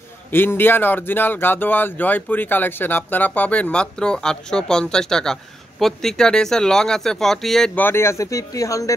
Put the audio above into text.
Indian original Gadwal Jaipuri collection আপনারা পাবেন মাত্র 850 টাকা। প্রত্যেকটা ড্রেসের লং আছে 48, বডি আছে 50, 100।